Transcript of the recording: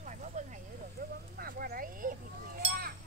มาเบิ่งให้อยู่ดอก ว่ามันมาบ่ได้พี่